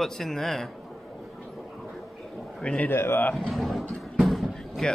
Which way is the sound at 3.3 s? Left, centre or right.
Centre.